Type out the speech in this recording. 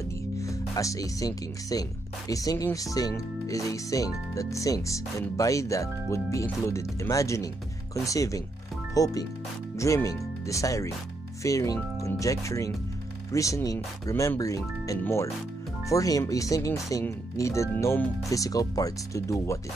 As a thinking thing. A thinking thing is a thing that thinks, and by that would be included imagining, conceiving, hoping, dreaming, desiring, fearing, conjecturing, reasoning, remembering, and more. For him, a thinking thing needed no physical parts to do what it